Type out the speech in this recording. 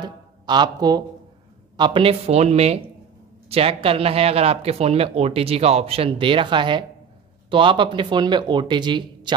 आपको अपने फ़ोन में चेक करना है, अगर आपके फ़ोन में OTG का ऑप्शन दे रखा है तो आप अपने फ़ोन में OTG।